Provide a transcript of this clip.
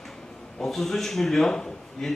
33 milyon.